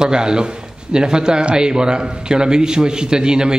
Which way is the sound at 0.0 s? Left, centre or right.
Centre.